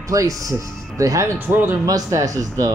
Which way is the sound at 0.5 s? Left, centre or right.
Right.